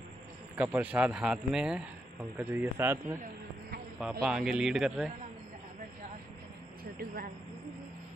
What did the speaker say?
का प्रसाद हाथ में है, पंकज भैया साथ में, पापा आगे लीड कर रहे हैं। छोटू बाबू।